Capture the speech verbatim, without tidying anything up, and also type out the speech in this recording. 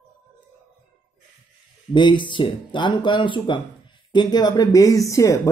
Base છે. તો આનું કારણ શું કામ? કેમ કે આપણે બેઝ છે.